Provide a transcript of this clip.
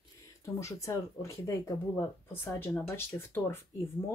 Тому що ця орхідейка була посаджена, бачите, в торф і в мох.